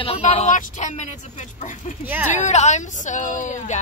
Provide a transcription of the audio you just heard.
We're about to watch 10 minutes of Pitch Perfect. Yeah. Dude, I'm so down.